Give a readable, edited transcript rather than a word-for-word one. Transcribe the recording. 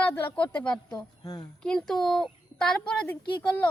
খেলাধুলা করতে পারতো। কিন্তু তারপরে কি করলো?